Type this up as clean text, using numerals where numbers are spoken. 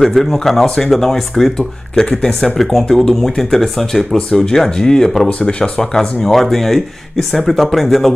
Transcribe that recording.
Inscrever no canal se ainda não é inscrito, que aqui tem sempre conteúdo muito interessante aí para o seu dia a dia, para você deixar sua casa em ordem aí e sempre estar aprendendo.